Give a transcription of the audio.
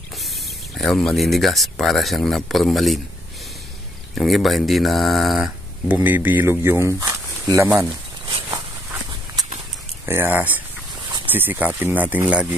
Ayun, maninigas para siyang na formalin. Yung iba hindi na bumibilog yung laman. Kaya sisikapin natin lagi.